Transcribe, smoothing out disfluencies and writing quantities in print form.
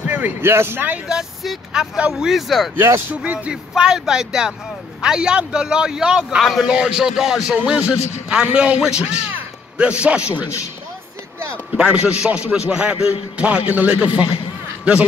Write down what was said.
Spirit. Yes. Neither seek after wizards. Yes. To be defiled by them. I am the Lord your God. I'm the Lord your God. So wizards are male witches. They're sorcerers. Don't seek them. The Bible says sorcerers will have their part in the lake of fire. There's a